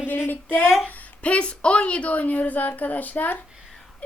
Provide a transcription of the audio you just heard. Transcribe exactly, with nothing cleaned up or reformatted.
Birlikte PES on yedi oynuyoruz arkadaşlar.